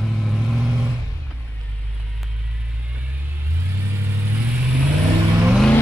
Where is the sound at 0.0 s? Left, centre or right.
Centre.